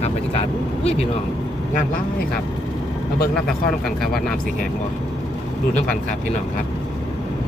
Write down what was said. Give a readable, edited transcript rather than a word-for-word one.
ครับบรรยากาศอุ้ยพี่น้องงามหลายครับ มาเบิ่งลำตะคองนำกันครับว่าน้ำสีแห้งบ่ ดูน้ำกันครับพี่น้องครับ